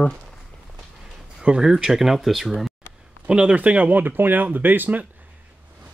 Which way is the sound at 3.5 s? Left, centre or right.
Right.